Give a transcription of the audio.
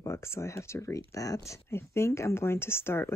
Book, so I have to read that. I think I'm going to start with